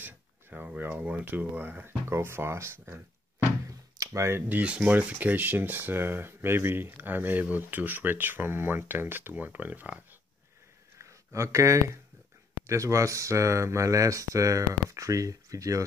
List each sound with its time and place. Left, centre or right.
0.0 s speech: right
3.6 s a sound: right
4.5 s speech: centre
11.0 s speech: right